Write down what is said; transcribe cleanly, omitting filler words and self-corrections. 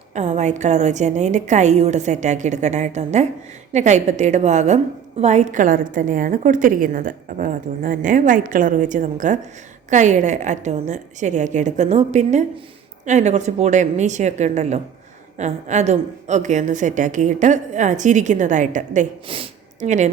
White colour വെച്ച് തന്നെ അതിന്റെ കൈ കൂടെ സെറ്റാക്കി എടുക്കാനായിട്ടുണ്ട്. പിന്നെ കൈപ്പത്തിയുടെ ഭാഗം വൈറ്റ് കളറിൽ തന്നെയാണ് കൊടുത്തിരിക്കുന്നത്. അപ്പോൾ അതുകൊണ്ട് തന്നെ വൈറ്റ് കളർ വെച്ച് നമുക്ക് കൈയുടെ അറ്റം ഒന്ന് ശരിയാക്കി എടുക്കുന്നു. പിന്നെ അതിന്റെ കുറച്ച് പൂടയും മീശയൊക്കെ ഉണ്ടല്ലോ, അതും ഒക്കെ ഒന്ന് സെറ്റാക്കിയിട്ട് ചിരിക്കുന്നതായിട്ട് ദേ ഇങ്ങനെ.